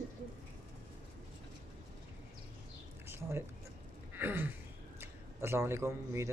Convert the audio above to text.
अस्सलाम वालेकुम, उम्मीद।